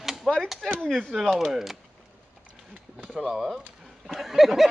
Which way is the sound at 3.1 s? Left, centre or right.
Centre.